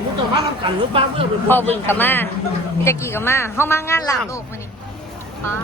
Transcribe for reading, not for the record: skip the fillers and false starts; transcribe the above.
มึงต้องมาทำกันหรือบ้าเมื่อ พ่อบึงกับมา พี่ตะกี้กับมาเฮามางานลาบโลกมานี่ ป๊า